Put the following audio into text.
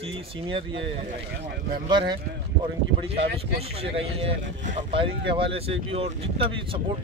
Senior ये member हैं और इनकी बड़ी काविश कोशिशें रही हैं अंपायरिंग के हवाले से भी और जितना भी सपोर्ट।